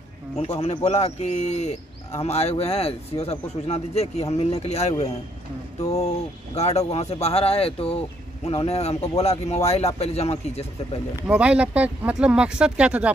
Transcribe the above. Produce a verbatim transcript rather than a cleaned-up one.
उनको हमने बोला कि हम आए हुए हैं, सी ओ साहब को सूचना दीजिए कि हम मिलने के लिए आए हुए हैं। तो गार्ड वहाँ से बाहर आए तो उन्होंने हमको बोला कि मोबाइल आप पहले जमा कीजिए सबसे पहले। मोबाइल आपका मतलब मकसद क्या था जो?